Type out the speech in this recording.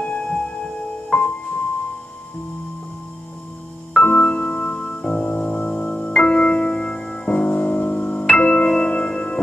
(no speech)